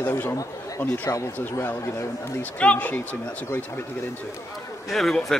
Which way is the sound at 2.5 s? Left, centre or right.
Centre.